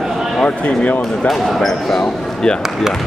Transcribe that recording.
Our team yelling that that was a bad foul. Yeah.